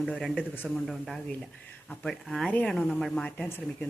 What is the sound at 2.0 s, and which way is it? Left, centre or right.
Speech, centre.